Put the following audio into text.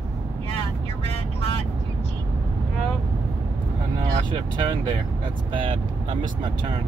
Yeah, you're red hot, Tucci. Oh. Oh no, I should have turned there. That's bad. I missed my turn.